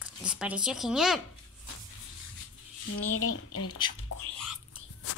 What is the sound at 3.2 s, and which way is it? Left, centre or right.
Speech, left.